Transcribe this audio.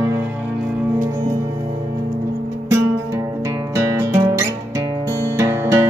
(no speech)